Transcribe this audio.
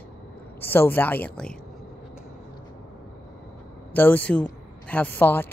so valiantly. Those who have fought.